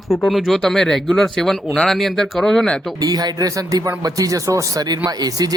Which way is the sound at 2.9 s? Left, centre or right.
Right.